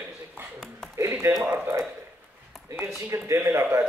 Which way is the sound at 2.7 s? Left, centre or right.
Right.